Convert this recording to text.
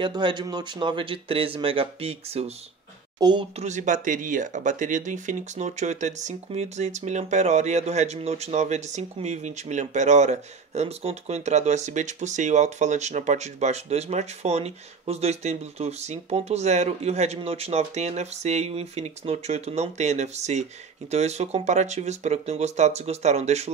E a do Redmi Note 9 é de 13 megapixels. Outros e bateria. A bateria do Infinix Note 8 é de 5.200 mAh e a do Redmi Note 9 é de 5.020 mAh. Ambos contam com entrada USB tipo C e o alto-falante na parte de baixo do smartphone. Os dois têm Bluetooth 5.0 e o Redmi Note 9 tem NFC e o Infinix Note 8 não tem NFC. Então esse foi o comparativo, espero que tenham gostado. Se gostaram, deixa o